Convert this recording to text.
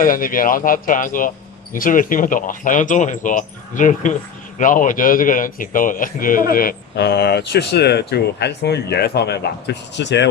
在那边，然后他突然说：“你是不是听不懂啊？”他用中文说：“你是不是？”然后我觉得这个人挺逗的，对对对。趣事就还是从语言方面吧，就是之前。